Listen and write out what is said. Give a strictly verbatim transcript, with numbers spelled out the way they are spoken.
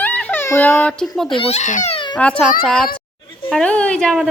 ওই ঠিক মতোই বসছে। আচ্ছা আচ্ছা আচ্ছা। আর ওই যে আমাদের।